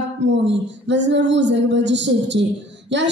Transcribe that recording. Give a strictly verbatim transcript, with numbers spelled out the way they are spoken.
Mówi, wezmę wózek, będzie szybciej. Ja.